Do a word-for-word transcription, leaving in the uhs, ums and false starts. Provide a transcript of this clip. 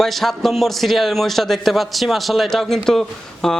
ভাই সাত নম্বর সিরিয়ালের মহিষটা দেখতে পাচ্ছি, মাশাআল্লাহ এটাও কিন্তু।